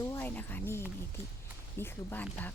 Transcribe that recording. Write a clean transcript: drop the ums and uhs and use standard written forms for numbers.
ด้วยนะคะ นี่คือบ้านพัก